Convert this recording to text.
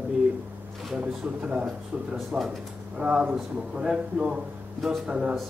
Da bi sutra slavili. Radili smo korektno, dosta nas.